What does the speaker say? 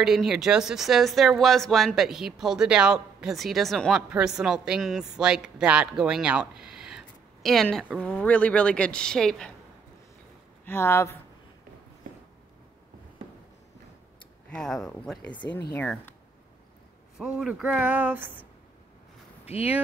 In here, Joseph says there was one, but he pulled it out because he doesn't want personal things like that going out. In really, really good shape. Have what is in here? Photographs. Beautiful.